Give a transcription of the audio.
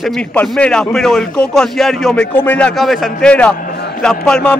En mis palmeras, pero el coco a diario me come la cabeza entera. Las palmas.